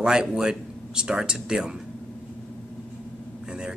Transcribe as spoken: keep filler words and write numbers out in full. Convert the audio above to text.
Light would start to dim. And there.